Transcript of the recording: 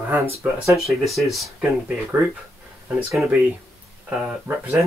My hands, but essentially this is going to be a group, and it's going to be represented.